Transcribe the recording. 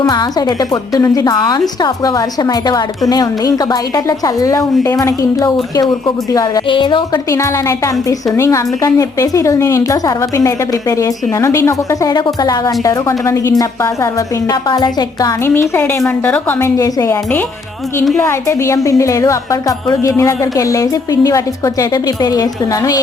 మా సైడ్ అయితే పొద్దు నుంచి నాన్ స్టాప్ గా వర్షం అయితే పడుతూనే ఉంది. ఇంకా బయట అట్లా చల్ల ఉంటే మనకి ఇంట్లో ఊరికే ఊరుకో బుద్ధి కాదు కదా, ఏదో ఒకటి తినాలని అయితే అనిపిస్తుంది. ఇంకా అందుకని చెప్పేసి ఈరోజు నేను ఇంట్లో సర్వపిండి అయితే ప్రిపేర్ చేస్తున్నాను. దీన్ని ఒక్కొక్క సైడ్ ఒక్కొక్కలాగా అంటారు. కొంతమంది గిన్నప్ప, సర్వపిండి, పాల చెక్క అని. మీ సైడ్ ఏమంటారో కామెంట్ చేసేయండి. ఇంక ఇంట్లో అయితే బియ్యం పిండి లేదు, అప్పటికప్పుడు గిన్నె దగ్గరికి వెళ్ళేసి పిండి పట్టించుకొచ్చి అయితే ప్రిపేర్ చేస్తున్నాను.